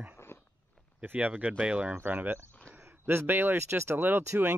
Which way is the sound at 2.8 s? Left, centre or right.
Right.